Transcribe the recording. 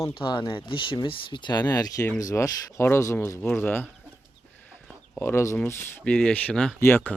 10 tane dişimiz, bir tane erkeğimiz var. Horozumuz burada. Horozumuz 1 yaşına yakın.